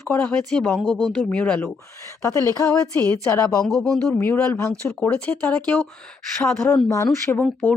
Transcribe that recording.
করা হয়েছে বঙ্গবন্ধুর মিউরালও। তাতে লেখা হয়েছে, যারা বঙ্গবন্ধুর মিউরাল ভাঙচুর করেছে তারা কেউ সাধারণ মানুষ এবং।